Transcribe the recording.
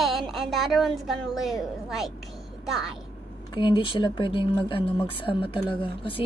And the other one's gonna lose, like die. Kaya hindi sila pwedeng magsama talaga. Kasi